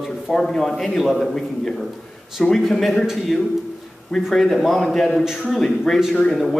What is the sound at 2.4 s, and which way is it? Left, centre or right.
Speech, centre.